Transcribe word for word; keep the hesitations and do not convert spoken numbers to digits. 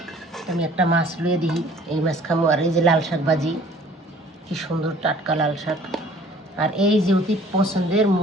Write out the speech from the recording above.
আমি একটা মাছ লুয়ে দিই, এই মাছ খামো। আর এই যে লাল শাক ভাজি, কি সুন্দর টাটকা লাল শাক। আর এই যে অতি পছন্দের।